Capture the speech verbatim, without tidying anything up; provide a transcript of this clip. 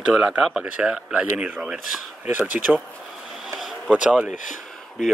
De la K para que sea la Jenny Roberts. ¿Es el chicho? Pues chavales, vídeo.